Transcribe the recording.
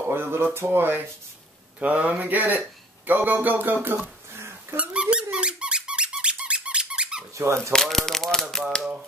Or the little toy? Come and get it. Go, go, go, go, go. Come and get it. Which one, toy or the water bottle?